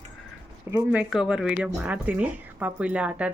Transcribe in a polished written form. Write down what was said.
Room make over video ಮಾಡ್ತೀನಿ. ಪಾಪು ಇಲ್ಲೇ ಆಟ.